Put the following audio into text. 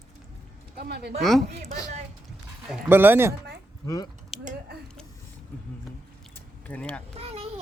ก็มันเป็น หืม พี่เบิ้ลเลย เบิ้ลเลยเนี่ย เบิ้ลไหม แค่เนี้ย